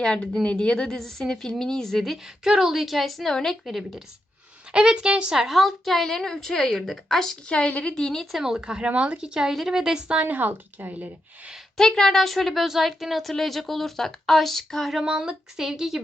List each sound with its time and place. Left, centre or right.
0.0 s a woman's voice: centre
0.9 s a woman's voice: centre
2.4 s a woman's voice: centre
4.7 s a woman's voice: centre
5.3 s a woman's voice: centre
7.6 s a woman's voice: left
8.4 s speech: centre
8.9 s a woman's voice: right
9.1 s speech: centre
10.2 s speech: right
11.8 s a woman's voice: centre
15.0 s speech: centre